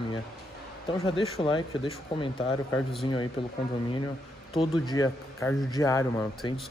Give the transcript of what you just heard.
Então já deixa o like, já deixa o comentário, cardiozinho aí pelo condomínio. Todo dia, cardio diário, mano. Tem.